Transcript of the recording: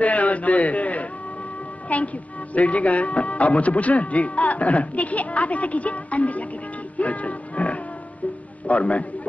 नमस्ते। Thank you. सेठ जी कहाँ हैं? आप मुझसे पूछ रहे हैं? जी। देखिए, आप ऐसा कीजिए, अंदर जाके बैठिए। अच्छा। और मैं?